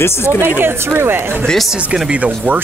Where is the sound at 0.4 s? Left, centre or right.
Right.